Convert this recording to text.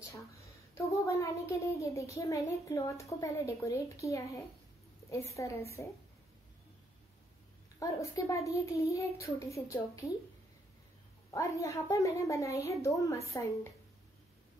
अच्छा, तो वो बनाने के लिए ये देखिए मैंने क्लॉथ को पहले डेकोरेट किया है इस तरह से, और उसके बाद ये ली है एक छोटी सी चौकी, और यहाँ पर मैंने बनाए हैं दो मसंड।